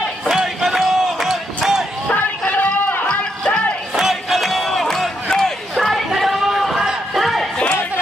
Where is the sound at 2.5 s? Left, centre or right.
Left.